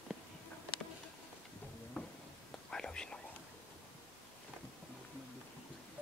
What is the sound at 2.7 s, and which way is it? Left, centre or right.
Whispering, centre.